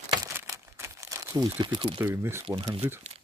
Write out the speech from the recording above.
It's always difficult doing this one-handed.